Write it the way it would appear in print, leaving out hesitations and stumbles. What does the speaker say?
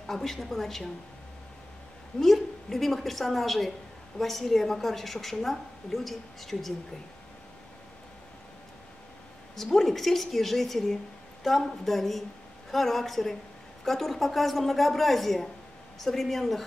Обычно по ночам. Мир любимых персонажей Василия Макаровича Шукшина – люди с чудинкой. Сборник «Сельские жители», «Там вдали», «Характеры», в которых показано многообразие современных.